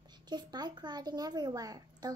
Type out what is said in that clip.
Just bike riding everywhere.